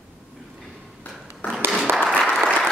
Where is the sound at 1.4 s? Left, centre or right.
Left.